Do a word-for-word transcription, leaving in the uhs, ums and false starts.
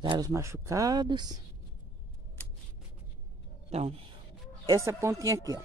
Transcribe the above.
Galhos machucados. Então, essa pontinha aqui, ó.